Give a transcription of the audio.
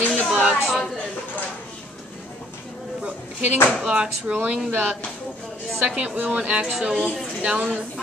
Hitting the box, rolling the second wheel and axle down.